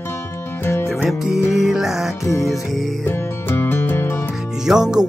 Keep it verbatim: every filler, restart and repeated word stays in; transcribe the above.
They're empty like his head. His younger